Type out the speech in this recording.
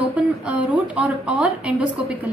Open route or endoscopically.